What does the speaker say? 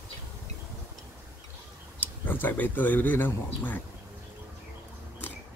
เราใส่ใบเตยไปด้วยนะหอมมาก